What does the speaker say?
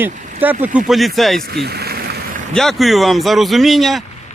В теплику поліцейський. Дякую вам за розуміння.